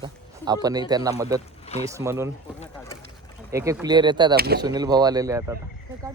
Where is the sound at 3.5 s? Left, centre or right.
Centre.